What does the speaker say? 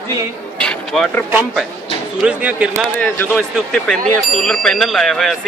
جی واٹر پمپ ہے۔ سورج دیاں کرناں دے جدوں اس دے اتے پیندیاں، سولر پینل لایا ہویا سی۔